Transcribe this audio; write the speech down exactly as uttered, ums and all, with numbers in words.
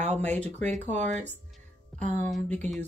All major credit cards. Um, you can use